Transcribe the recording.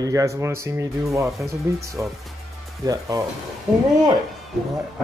You guys want to see me do pencil beats? Oh, yeah. Oh, what?